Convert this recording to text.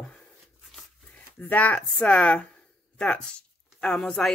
That's Moysiah